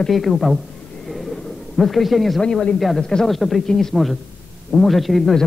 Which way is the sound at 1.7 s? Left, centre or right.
Centre.